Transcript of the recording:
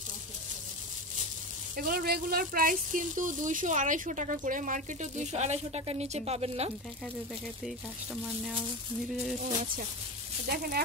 এগুলো regular price কিন্তু 200-250 টাকা করে, মার্কেটে 200-250 টাকার নিচে পাবেন না। দেখাতে দেখাতেই কাস্টমার নেওয়া নিতে। ও আচ্ছা, দেখেন।